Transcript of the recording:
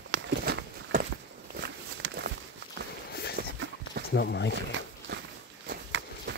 It's not my game.